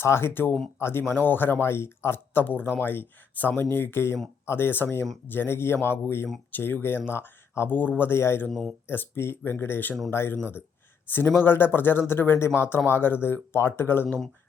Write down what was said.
സാഹിത്യവും അതിമനോഹരമായി അർത്ഥപൂർണമായി സമന്വയിക്കുകയും അതേസമയം ജനകീയമാകുകയും ചെയ്യുകയെന്ന അപൂർവതയായിരുന്നു SP വെങ്കടേശനുണ്ടായിരുന്നത്. സിനിമകളുടെ പ്രചരണത്തിനു വേണ്ടി മാത്രമാകരുത് പാട്ടുകളെന്നും.